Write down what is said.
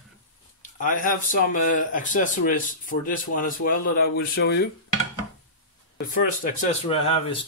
I have some accessories for this one as well that I will show you. The first accessory I have is